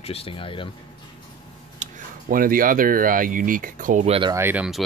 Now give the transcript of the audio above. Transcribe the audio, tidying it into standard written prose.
Interesting item. One of the other unique cold weather items